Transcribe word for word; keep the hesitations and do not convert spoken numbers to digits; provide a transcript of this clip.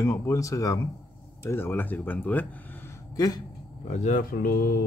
Tengok pun seram. Tapi tak apalah, cikgu bantu eh. Okey, pelajar perlu.